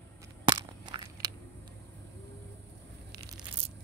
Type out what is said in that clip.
(no speech)